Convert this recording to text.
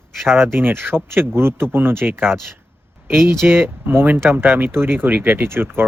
সারা দিনের সবচেয়ে গুরুত্বপূর্ণ যে কাজ, এই যে মোমেন্টামটা আমি তৈরি করি গ্র্যাটিটিউড।